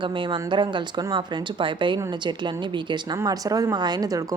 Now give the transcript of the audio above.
ఇంకా మేమందరం కలుసుకొని మా ఫ్రెండ్స్ పై పైన ఉన్న చెట్లన్నీ పీకేసినాం. మరుసటి రోజు మా ఆయన తొడుకు.